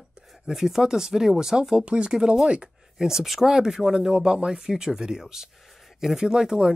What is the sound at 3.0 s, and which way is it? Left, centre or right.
Speech, centre.